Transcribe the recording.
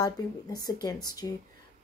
Be witness against you.